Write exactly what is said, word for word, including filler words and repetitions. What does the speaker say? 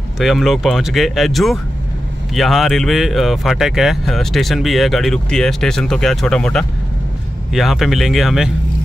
तो ये हम लोग पहुंच गए एजू। यहाँ रेलवे फाटक है, स्टेशन भी है, गाड़ी रुकती है। स्टेशन तो क्या छोटा मोटा। यहाँ पे मिलेंगे हमें।